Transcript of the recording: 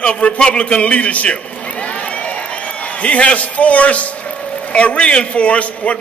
Of Republican leadership. He has forced or reinforced what